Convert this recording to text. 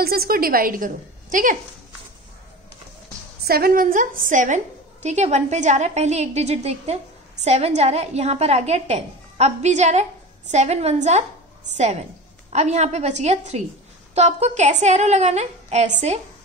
से इसको डिवाइड करो, ठीक है। 7 1 7, ठीक है, 1 पे जा रहा है, पहले एक डिजिट देखते हैं, 7 जा रहा है, यहाँ पर आ गया 10, अब भी जा रहा है, 7 1 7, अब यहाँ पे बच गया 3। तो आपको कैसे एरो लगाना है, ऐसे।